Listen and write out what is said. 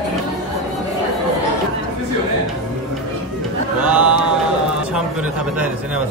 わー、チャンプル食べたいですね。